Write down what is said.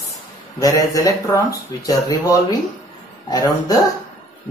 Whereas electrons which are revolving around the